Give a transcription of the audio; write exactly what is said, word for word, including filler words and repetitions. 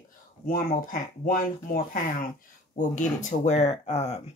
One more pound, one more pound will get it to where um,